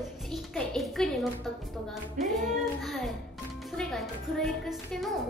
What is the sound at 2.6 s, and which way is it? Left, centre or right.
Child singing, centre.